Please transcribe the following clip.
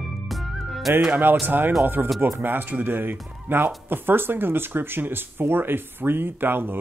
Hey, I'm Alex Heyne, author of the book Master the Day. Now, the first link in the description is for a free download.